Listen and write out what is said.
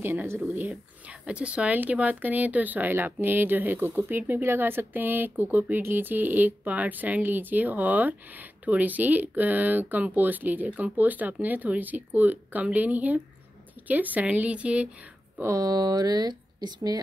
देना ज़रूरी है। अच्छा, सॉइल की बात करें तो सॉइल आपने जो है कोकोपीट में भी लगा सकते हैं। कोकोपीट लीजिए, एक पार्ट सैंड लीजिए और थोड़ी सी कंपोस्ट लीजिए। कंपोस्ट आपने थोड़ी सी कम लेनी है, ठीक है। सैंड लीजिए और इसमें।